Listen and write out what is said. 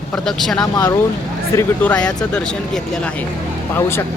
प्रदक्षिणा मारून श्री विठुरायाचं दर्शन घेतलेलं आहे. पाहू शकता.